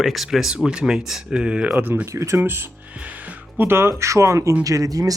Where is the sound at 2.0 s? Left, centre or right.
Right.